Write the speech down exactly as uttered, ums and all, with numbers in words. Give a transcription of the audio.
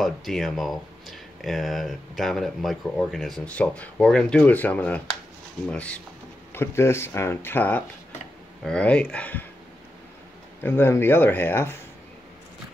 D M O, uh, dominant microorganisms. So what we're gonna do is I'm gonna, I'm gonna put this on top, all right, and then the other half.